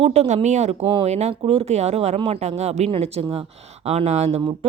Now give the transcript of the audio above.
கூட்டம் கம்மியாக இருக்கும், ஏன்னா குளிருக்கு யாரும் வரமாட்டாங்க அப்படின்னு நினச்சோங்க. ஆனால் அந்த முட்டை.